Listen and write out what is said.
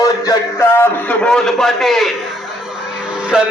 Jagtap Subodh Patil.